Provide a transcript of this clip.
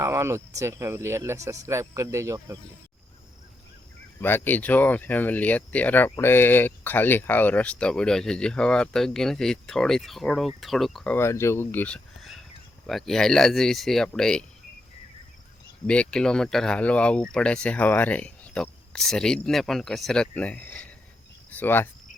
આવવાનું જ છે ફેમિલી, એટલે સબસ્ક્રાઈબ કરી દેજો ફેમિલી. બાકી જો ફેમિલી, અત્યારે આપણે ખાલી હાવ રસ્તો પડ્યો છે. જે હવાર તો ઉગી નથી, થોડુંક થોડુંક હવાર જેવું ઉગ્યું છે. બાકી હાલ્યા જેવી છે. આપણે 2 કિલોમીટર હાલવા આવવું પડે છે સવારે, તો શરીરને પણ કસરતને સ્વાસ્થ્ય.